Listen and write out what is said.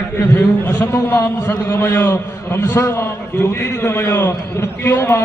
થયું. અસતો મામ સદગમય, તમસો મામ જ્યોતિર્ગમય, મૃત્યો.